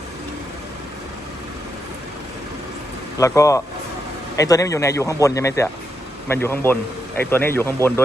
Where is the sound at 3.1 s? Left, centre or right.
Centre.